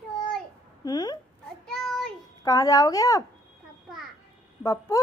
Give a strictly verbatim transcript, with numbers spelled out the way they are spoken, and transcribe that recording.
हम्म, कहाँ जाओगे आप? पापा। बप्पू।